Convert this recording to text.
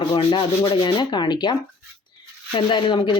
മാർഗമുണ്ട്, അതും കൂടെ ഞാൻ കാണിക്കാം. എന്തായാലും നമുക്കിത്.